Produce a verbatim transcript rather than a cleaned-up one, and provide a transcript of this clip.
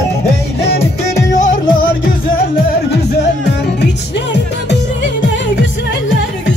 Eğlenip gülüyorlar güzeller güzeller. İçlerinde birine güzeller.